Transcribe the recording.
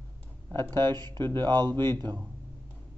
attached to the albedo.